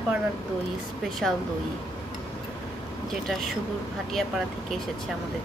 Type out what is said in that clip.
পাড়ার দই, স্পেশাল দই, যেটা সুদূর ভাটিয়াপাড়া থেকে এসেছে আমাদের।